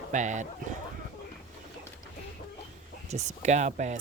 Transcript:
8 79 8.